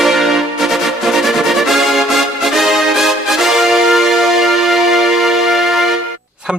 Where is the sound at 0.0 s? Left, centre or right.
Centre.